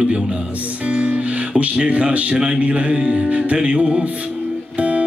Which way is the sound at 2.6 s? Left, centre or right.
Right.